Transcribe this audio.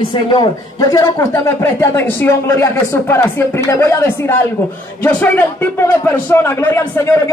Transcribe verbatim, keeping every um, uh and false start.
Señor. Yo quiero que usted me preste atención, gloria a Jesús para siempre. Y le voy a decir algo. Yo soy del tipo de persona, gloria al Señor.